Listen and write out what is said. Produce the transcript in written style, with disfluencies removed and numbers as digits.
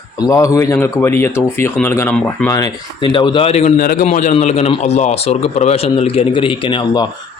അള്ളാഹുവെ, ഞങ്ങൾക്ക് വലിയ തൗഫീഖ് നൽകണം റഹ്മാനെ. നിന്റെ ഔദാര്യം കൊണ്ട് നരകമോചനം നൽകണം അള്ളാഹ്. സ്വർഗ്ഗപ്രവേശനം നൽകി അനുഗ്രഹിക്കണേ അള്ളാഹ്.